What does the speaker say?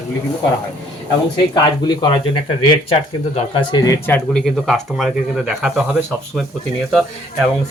কিন্তু করা হয় এবং সেই কাজগুলি করার জন্য একটা রেট চার্ট কিন্তু দরকার। সেই রেট চার্টগুলি কিন্তু কাস্টমারকে কিন্তু দেখাতে হবে সবসময় প্রতিনিয়ত এবং।